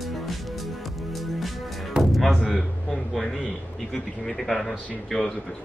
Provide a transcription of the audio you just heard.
まず香港に行くって決めてからの心境をちょっと。